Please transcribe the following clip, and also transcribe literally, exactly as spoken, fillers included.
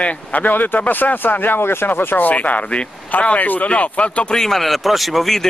Abbiamo detto abbastanza, andiamo che se no facciamo Sì. tardi. Ciao A presto, a tutti. No, quanto prima nel prossimo video.